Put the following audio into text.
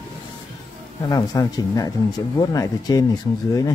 Làm sao chỉnh lại thì mình sẽ vuốt lại từ trên này xuống dưới này.